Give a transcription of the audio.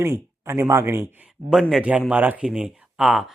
અને માગણી બંને ધ્યાનમાં રાખીને આ.